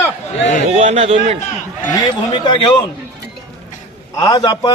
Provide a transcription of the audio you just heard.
भगवान 2 मिनिट. ही भूमिका घेऊन आज आपण.